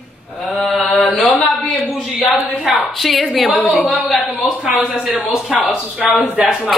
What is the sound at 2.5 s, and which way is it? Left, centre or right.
A woman's voice, centre.